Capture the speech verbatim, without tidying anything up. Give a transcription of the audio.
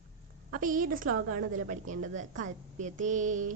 അപ്പോൾ ഈ ഒരു ശ്ലോകമാണ് ഇതിൽ പഠിക്കേണ്ടത്. കൽപ്യത്തെ.